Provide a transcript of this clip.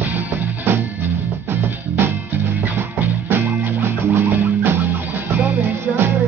Sun ain't shining.